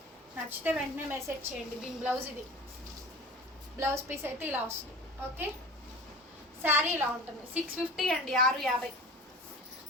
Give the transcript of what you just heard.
నచ్చితే వెంటనే మెసేజ్ చేయండి. దీని బ్లౌజ్ ఇది, బ్లౌజ్ పీస్ అయితే ఇలా వస్తుంది. ఓకే, శారీ ఇలా ఉంటుంది. 650 అండి, 650.